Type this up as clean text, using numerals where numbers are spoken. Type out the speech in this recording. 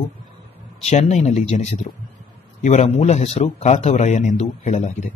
ಚೆನ್ನೈನಲ್ಲಿ ಜನಿಸಿದರು. ಇವರ ಮೂಲ ಹೆಸರು ಕಾತವರಾಯನ್ ಎಂದು ಹೇಳಲಾಗಿದೆ.